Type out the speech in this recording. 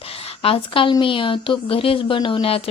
आजकाल मी तूप घरीच बनवण्याचं.